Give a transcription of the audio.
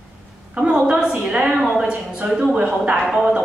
咁好多時咧，我嘅情緒都會好大波動。